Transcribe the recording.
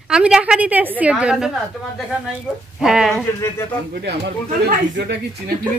আমি দেখা দিতে এসেছি ওর জন্য। তোমার দেখা নাই গো। হ্যাঁ। আমার ভিডিওটা কি চিনে ফিনে?